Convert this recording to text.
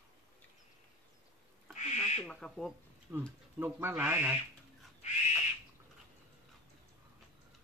หากินมะกะพบ นกมาหลายหลาย